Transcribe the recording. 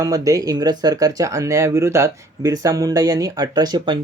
मध्ये इंग्रज सरकारच्या अन्यायाविरोधात बिरसा मुंडा यांनी 1895.